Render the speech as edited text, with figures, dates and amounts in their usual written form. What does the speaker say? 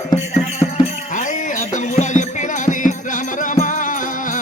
అయి అర్థం కూడా చెప్పినది రామ రామ.